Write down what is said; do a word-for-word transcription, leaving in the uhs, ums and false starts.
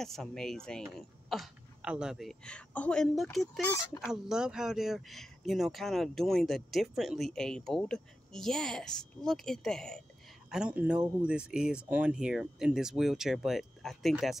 That's amazing. Oh, I love it. Oh, and look at this. I love how they're, you know, kind of doing the differently abled. Yes, look at that. I don't know who this is on here in this wheelchair, but I think that's